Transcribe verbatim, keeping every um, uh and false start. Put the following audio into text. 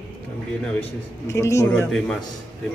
También a veces incorporo temas, temas.